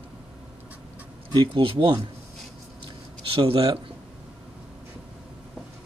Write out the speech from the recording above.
equals 1, so that